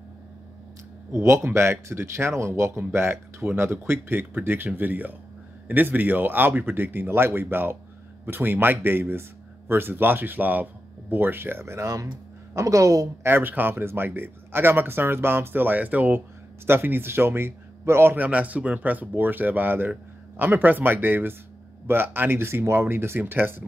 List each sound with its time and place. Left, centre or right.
1.1 s speech: right
12.5 s a woman's voice: right
13.2 s speech: right
18.2 s speech: right